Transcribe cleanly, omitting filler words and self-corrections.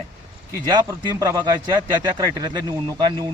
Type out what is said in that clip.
की ज्या तीन प्रभागाच्या त्या त्या क्रायटेरियातल्या निवडणुका निवडणूक.